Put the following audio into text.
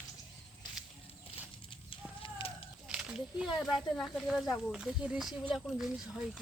দেখি আর রাতে নারকেল যাবো, দেখি ঋষি বলে কোন জিনিস হয় কি।